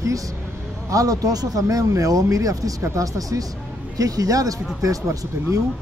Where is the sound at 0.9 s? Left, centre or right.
Right.